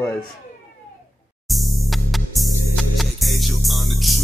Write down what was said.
Was.